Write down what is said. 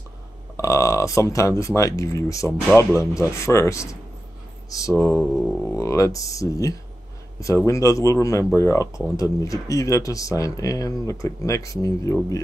Sometimes this might give you some problems at first. So let's see. It says Windows will remember your account and make it easier to sign in. Click next means you'll be